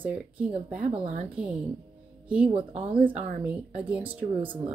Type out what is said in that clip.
King of Babylon, came, he with all his army, against Jerusalem.